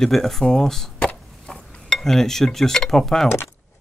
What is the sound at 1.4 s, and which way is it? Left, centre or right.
Dishes, centre.